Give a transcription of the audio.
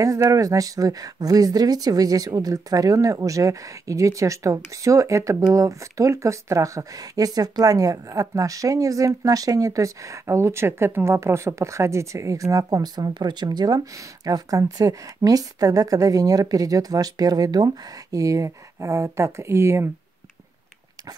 Здоровья, значит, вы выздоровеете, вы здесь удовлетворенные уже идете, что все это было только в страхах. Если в плане отношений, взаимоотношений, то есть лучше к этому вопросу подходить и к знакомствам и прочим делам в конце месяца, тогда, когда Венера перейдет в ваш первый дом, и так, и в